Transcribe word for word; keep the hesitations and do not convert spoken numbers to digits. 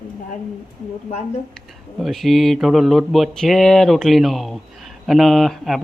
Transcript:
લોટ બાંધો. પછી થોડો લોટ બોટ છે રોટલીનો અને.